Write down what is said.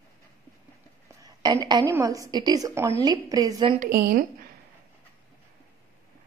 And animals, it is only present in.